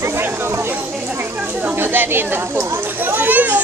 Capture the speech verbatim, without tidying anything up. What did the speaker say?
No, that end of the pool.